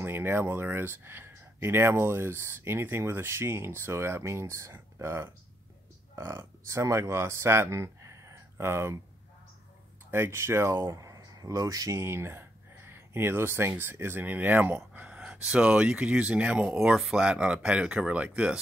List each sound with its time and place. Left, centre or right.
0.0 s speech: right
10.1 s speech: right
10.9 s speech: right
12.0 s speech: right; by 16.6 s centre
16.6 s speech: centre